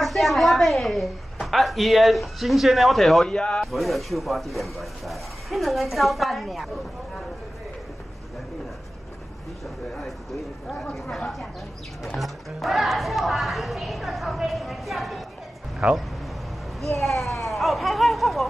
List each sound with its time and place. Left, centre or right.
0.0 s a woman's voice: centre
3.3 s speech: centre
3.6 s speech: centre
10.7 s speech: centre
15.8 s speech: right
16.8 s speech: centre